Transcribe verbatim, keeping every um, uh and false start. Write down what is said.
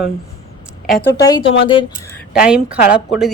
এতটাই তোমাদের টাইম খারাপ করে।